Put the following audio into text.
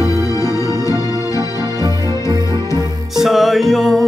さよ。